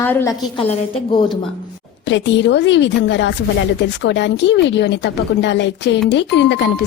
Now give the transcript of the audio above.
6 lucky colour అయితే గోధుమ. ప్రతిరోజు ఈ విధంగా రాశి ఫలాలు తెలుసుకోవడానికి వీడియోని తప్పకుండా లైక్ చేయండి. క్రింద కనిపిస్తున్న